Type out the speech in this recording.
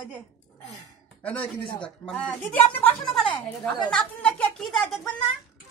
দিদি আপনি বসেন ওখানে, আপনার নাতনিরা কি কি দেয় দেখবেন না?